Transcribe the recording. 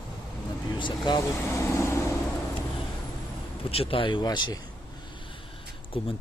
Нап'юся кави, почитаю ваші коментарі.